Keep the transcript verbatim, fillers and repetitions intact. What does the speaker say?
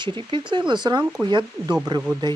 Підлила, зранку я добриво даю.